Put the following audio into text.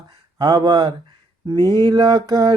আবার নীল আকাশ।